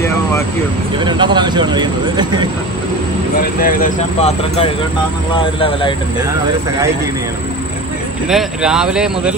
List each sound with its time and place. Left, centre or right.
0.9 s speech: centre
3.3 s speech: left
8.3 s speech: centre